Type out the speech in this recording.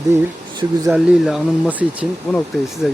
Değil, şu güzelliğiyle anılması için bu noktayı size